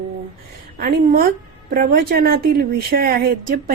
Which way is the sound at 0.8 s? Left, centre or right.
Right.